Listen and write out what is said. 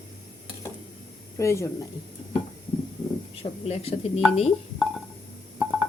প্রয়োজন নাই। সবগুলো একসাথে নিয়ে নিই।